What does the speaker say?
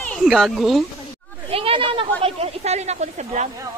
Gago. Eh nga na ako, isali na ko sa vlog.